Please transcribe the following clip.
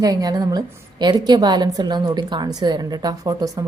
കഴിഞ്ഞാൽ നമ്മൾ ഏതൊക്കെയാണ് ബാലൻസ് ഉള്ളതെന്ന് കൂടി കാണിച്ചു തരുന്നുണ്ട് കേട്ടോ. ആ ഫോട്ടോസ് നമ്മൾ.